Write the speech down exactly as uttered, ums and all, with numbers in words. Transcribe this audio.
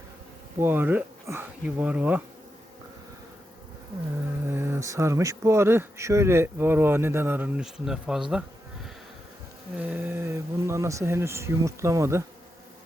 Bu arı varroa e, sarmış. Bu arı şöyle, varroa neden arının üstünde fazla? E, bunun anası henüz yumurtlamadı.